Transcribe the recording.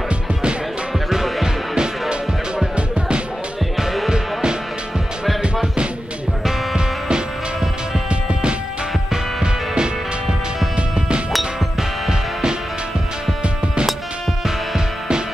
Everybody. Anybody have any questions?